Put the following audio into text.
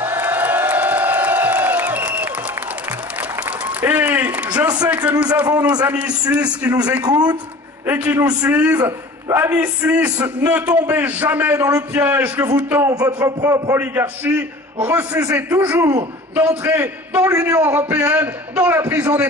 Et je sais que nous avons nos amis suisses qui nous écoutent et qui nous suivent. Amis suisses, ne tombez jamais dans le piège que vous tend votre propre oligarchie. Refusez toujours d'entrer dans l'Union européenne, dans la prison des